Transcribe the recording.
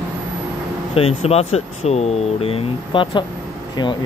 408次树林发车，前往。